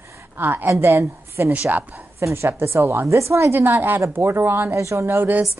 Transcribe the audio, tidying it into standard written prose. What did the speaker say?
And then finish up the sew along. This one I did not add a border on, as you'll notice.